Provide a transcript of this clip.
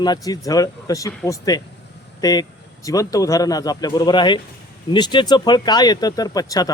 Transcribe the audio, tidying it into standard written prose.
झळ कशी पोचते ते एक जिवंत उदाहरण आज आपल्याबरोबर आहे. निष्ठेचं फळ काय येतं तर पश्चाताप.